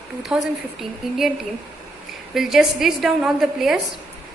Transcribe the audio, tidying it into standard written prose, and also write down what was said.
2015 Indian team. We'll just list down all the players.